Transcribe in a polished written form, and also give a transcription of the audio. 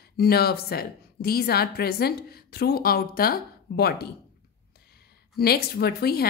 Nerve cell. These are present throughout the body. Next, what we have